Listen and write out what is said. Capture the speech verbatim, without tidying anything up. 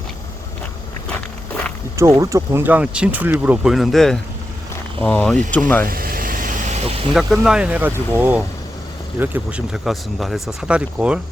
이쪽 오른쪽 공장 진출입으로 보이는데 어, 이쪽 라인 공장 끝 라인 해가지고 이렇게 보시면 될 것 같습니다. 그래서 사다리꼴.